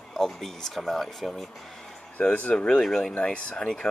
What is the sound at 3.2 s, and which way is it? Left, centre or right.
Speech, left.